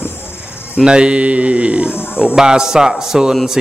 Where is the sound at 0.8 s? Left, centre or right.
Centre.